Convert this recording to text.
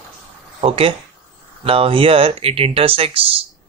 Okay, now here it intersects.